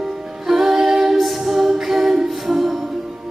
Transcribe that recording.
I am spoken for.